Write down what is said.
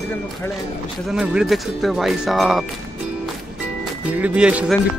हम लोग खड़े हैं स्टेशन में, भीड़ देख सकते हो भाई साहब, भीड़ भी है, स्टेशन भी।